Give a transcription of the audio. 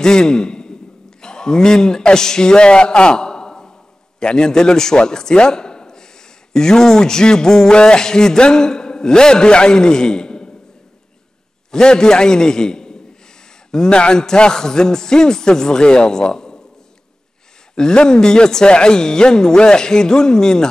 من أشياء، يعني anda yella le choix, الاختيار، يوجب واحدا لا بعينه، لا بعينه. Meɛnta xdem tin tebɣiḍ. لم يتعين واحد منها.